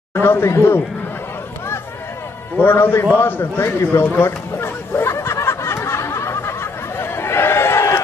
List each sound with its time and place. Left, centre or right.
0.1 s speech: left
2.5 s speech: left
3.2 s a sound: left